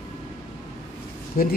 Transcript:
พื้นที่